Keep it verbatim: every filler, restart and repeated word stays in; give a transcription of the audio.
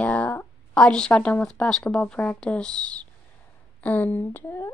Yeah, I just got done with basketball practice, and.